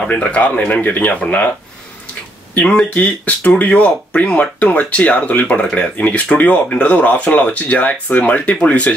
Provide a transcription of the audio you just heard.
அப்படின்ற காரணம் என்னன்னு கேட்டீங்க அப்படின்னா, இன்னைக்கு ஸ்டுடியோ அப்படின்னு மட்டும் வச்சு யாரும் தொழில் பண்றது கிடையாது. இன்னைக்கு ஸ்டுடியோ அப்படின்றது ஒரு ஆப்ஷனலா வச்சு xerox multiple usage.